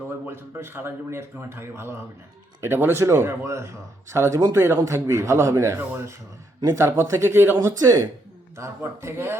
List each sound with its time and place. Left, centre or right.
0.3 s a man's voice: right
7.8 s speech: right
8.5 s speech: right